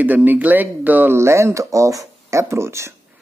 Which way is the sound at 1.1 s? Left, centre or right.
Right.